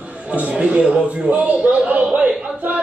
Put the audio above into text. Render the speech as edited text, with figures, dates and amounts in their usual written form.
He just beat me in a 1v1. Oh, bro, come on, play.